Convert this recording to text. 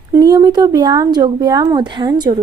নিয়মিত ব্যায়াম, যোগব্যায়াম ও ধ্যান জরুরি।